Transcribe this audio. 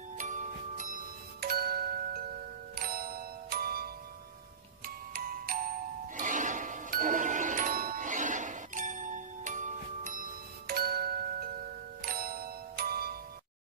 (no speech)